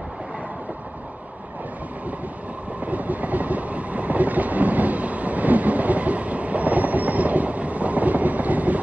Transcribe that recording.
(no speech)